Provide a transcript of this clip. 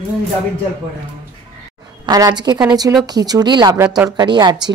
আর আজকে এখানে ছিল খিচুড়ি, লাবড়ার তরকারি, আর ছিল।